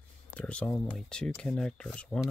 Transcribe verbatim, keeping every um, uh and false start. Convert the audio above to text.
There's only two connectors, one